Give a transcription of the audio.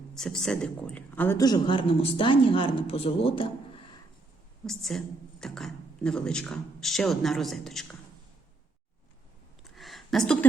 Це все деколь. Але дуже в гарному стані, гарна позолота. Ось це така невеличка ще одна розеточка. Наступний